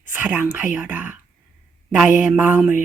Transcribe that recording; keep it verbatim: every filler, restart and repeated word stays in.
사랑하여라. 나의 마음을.